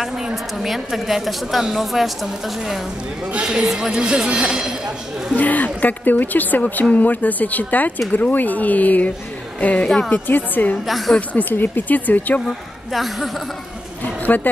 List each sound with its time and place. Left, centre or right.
0.0 s a woman's voice: centre
5.4 s a woman's voice: left
10.9 s a woman's voice: centre
11.1 s speech: left
12.4 s speech: centre
14.0 s a sound: left